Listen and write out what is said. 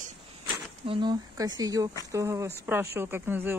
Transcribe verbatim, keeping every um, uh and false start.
Воно кофеек, кто спрашивал, как называется.